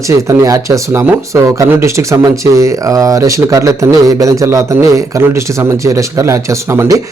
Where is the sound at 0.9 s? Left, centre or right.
Right.